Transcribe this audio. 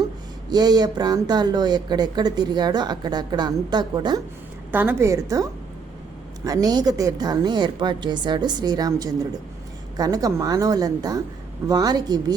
ఏ ఏ ప్రాంతాల్లో ఎక్కడెక్కడ తిరిగాడో అక్కడక్కడ అంతా కూడా తన పేరుతో అనేక తీర్థాలను ఏర్పాటు చేశాడు శ్రీరామచంద్రుడు. కనుక మానవులంతా వారికి.